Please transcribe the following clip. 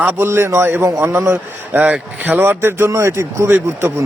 বললে নয় এবং অন্যান্য খেলোয়াড়দের জন্য এটি খুবই গুরুত্বপূর্ণ।